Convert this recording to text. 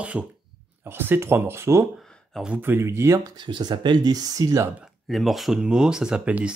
Morceaux. Alors ces trois morceaux, alors vous pouvez lui dire que ça s'appelle des syllabes. Les morceaux de mots, ça s'appelle des